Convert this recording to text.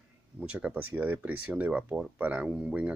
Mucha capacidad de presión de vapor para un buen